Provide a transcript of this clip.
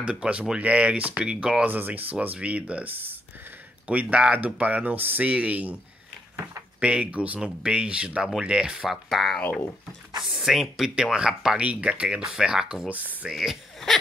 Com as mulheres perigosas em suas vidas. Cuidado para não serem pegos no beijo da mulher fatal. Sempre tem uma rapariga querendo ferrar com você.